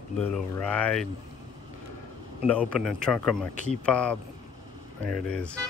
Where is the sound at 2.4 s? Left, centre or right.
Centre.